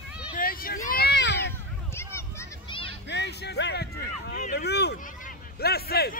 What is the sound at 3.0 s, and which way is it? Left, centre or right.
A man's voice, left.